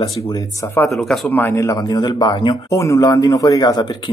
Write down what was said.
La sicurezza. Fatelo casomai nel lavandino del bagno o in un lavandino fuori casa per chi